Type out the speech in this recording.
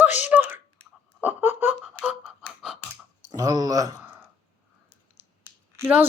Arkadaşlar. Allah. Biraz.